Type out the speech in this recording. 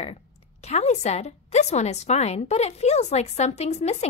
Callie said, "This one is fine, but it feels like something's missing.